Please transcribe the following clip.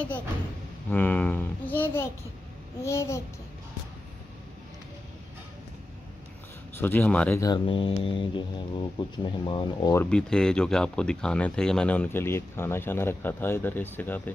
देखें। ये देखें, ये देखें। सो जी हमारे घर में जो है वो कुछ मेहमान और भी थे जो कि आपको दिखाने थे। ये मैंने उनके लिए खाना शाना रखा था इधर इस जगह पे।